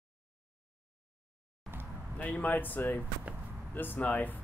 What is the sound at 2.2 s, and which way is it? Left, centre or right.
Speech, left.